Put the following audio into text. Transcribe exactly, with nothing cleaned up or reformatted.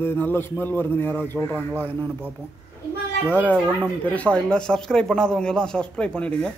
நல்ல ஸ்மெல் வருதுன்னு யாராவது சொல்கிறாங்களா என்னென்னு பார்ப்போம். வேறு ஒன்றும் பெருசாக இல்லை. சப்ஸ்கிரைப் பண்ணாதவங்க எல்லாம் சப்ஸ்கிரைப் பண்ணிவிடுங்க.